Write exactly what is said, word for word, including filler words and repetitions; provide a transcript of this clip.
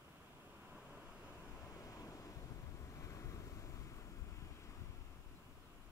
(no speech)